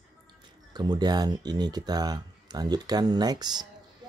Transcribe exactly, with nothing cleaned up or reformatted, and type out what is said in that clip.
Kemudian ini kita lanjutkan next.